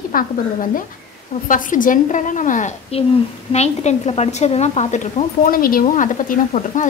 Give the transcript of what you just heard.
பார்க்க போகிறது வந்து ஃபஸ்ட்டு ஜென்ரலாக நம்ம 9th 10th படித்ததை தான் பார்த்துட்ருக்கோம். போன வீடியோவும் அதை பற்றி தான் போட்டிருக்கோம்.